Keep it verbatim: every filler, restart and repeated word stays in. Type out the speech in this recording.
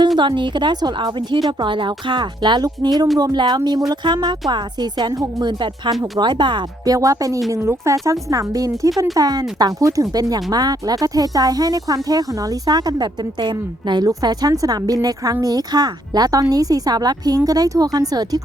ซึ่งตอนนี้ก็ได้โซลเอาเป็นที่เรียบร้อยแล้วค่ะ และลุคนี้รวมๆแล้วมีมูลค่ามากกว่า สี่แสนหกหมื่นแปดพันหกร้อย บาท เรียกว่าเป็นอีกหนึ่งลุคแฟชั่นสนามบินที่แฟนๆ ต่างพูดถึงเป็นอย่างมาก และก็เทใจให้ในความเท่ของน้องลิซ่ากันแบบเต็มๆ ในลุคแฟชั่นสนามบินในครั้งนี้ค่ะ และตอนนี้สี่สาวแบล็คพิงก์ก็ได้ทัวร์คอนเสิร์ตที่